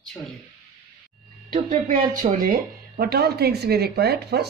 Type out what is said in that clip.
Chhole. To prepare chhole, what all things we required? First,